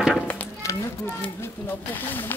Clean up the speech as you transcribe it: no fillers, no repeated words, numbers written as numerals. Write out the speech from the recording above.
Kimni ko'zingizni olib.